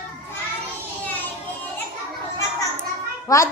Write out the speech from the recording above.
વાત.